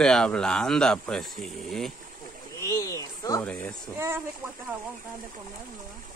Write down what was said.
Se ablanda, pues sí. Por eso. Por eso. Es rico este jabón, que de comerlo, ¿verdad?